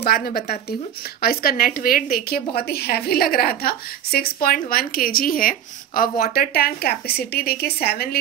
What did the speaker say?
बाद में बताती हूँ। और इसका नेट वेट देखिए बहुत ही हैवी लग रहा था, 6.1 kg है। और water tank capacity देखिए 7।